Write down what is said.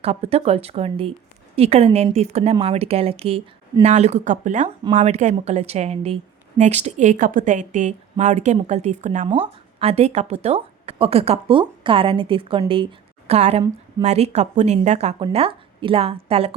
కప్పుతో కొలుచుకోండి. ఇక్కడ నేను తీసుకున్న మామిడికాయలకి 4 కప్పుల మామిడికాయ ముక్కలు వచ్చాయండి. నెక్స్ట్ ఏ కప్పుతో అయితే మామిడికాయ ముక్కలు తీసుకున్నామో అదే కప్పుతో ఒక కప్పు కారాన్ని తీసుకోండి. కారం మరీ కప్పు నిండా కాకుండా ఇలా తలకు.